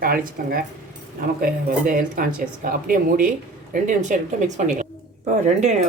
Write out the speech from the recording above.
தாளிச்சுக்கோங்க. நமக்கு வந்து ஹெல்த் கான்ஷியஸ்க்கு. அப்படியே மூடி 2 நிமிஷம் விட்டு மிக்ஸ் பண்ணிக்கலாம். இப்போ 2